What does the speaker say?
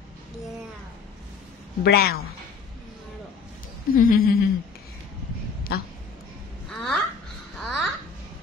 Yeah. Brown. Đâu?